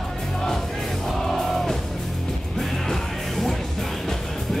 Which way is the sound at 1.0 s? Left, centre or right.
Centre.